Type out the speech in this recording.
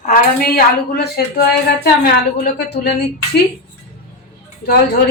আর আমি এই আলুগুলো সেদ্ধ হয়ে গেছে, আমি আলুগুলোকে তুলে নিচ্ছি জল ঝরিয়ে।